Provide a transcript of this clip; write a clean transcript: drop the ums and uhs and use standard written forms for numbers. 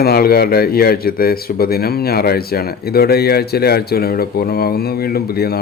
നാളുകാരുടെ ഈ ആഴ്ചത്തെ ശുഭദിനം ഞായറാഴ്ചയാണ്. ഇതോടെ ഈ ആഴ്ചയിലെ ആഴ്ചഫലം ഇവിടെ പൂർണ്ണമാകുന്നു. വീണ്ടും പുതിയ.